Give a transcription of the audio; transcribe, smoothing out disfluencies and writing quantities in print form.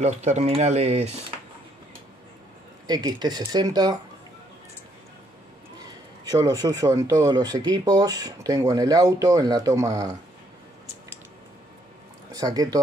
Los terminales XT60. Yo los uso en todos los equipos. Tengo en el auto, en la toma. Saqué toda.